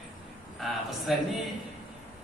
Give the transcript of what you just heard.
Pesantren ni.